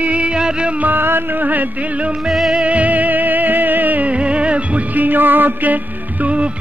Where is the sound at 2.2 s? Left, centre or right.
Centre.